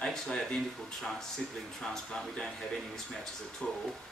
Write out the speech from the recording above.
HLA identical sibling transplant, we don't have any mismatches at all.